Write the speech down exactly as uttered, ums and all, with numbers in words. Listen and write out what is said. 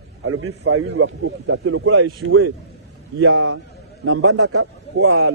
Alobi Fayulu akoki kokita te lokola échoué ya na Mbandaka mpo.